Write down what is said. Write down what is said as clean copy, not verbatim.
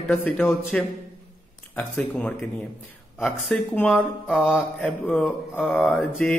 সেটা হচ্ছে অক্ষয় কুমারকে নিয়ে। অক্ষয় কুমার যে